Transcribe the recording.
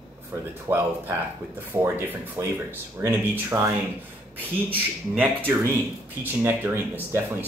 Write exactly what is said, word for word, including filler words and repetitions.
For the twelve pack with the four different flavors. We're gonna be trying peach nectarine. Peach and nectarine. This definitely